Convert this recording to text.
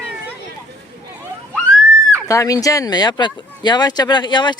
Tamam incelme yaprak. Yavaşça bırak yavaşça.